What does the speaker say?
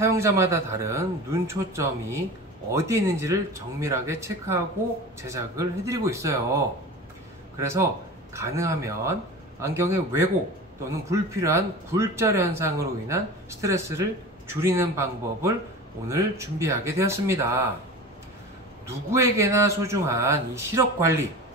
사용자마다 다른 눈 초점이 어디에 있는지를 정밀하게 체크하고 제작을 해드리고 있어요. 그래서 가능하면 안경의 왜곡 또는 불필요한 굴절 현상으로 인한 스트레스를 줄이는 방법을 오늘 준비하게 되었습니다. 누구에게나 소중한 이 시력 관리.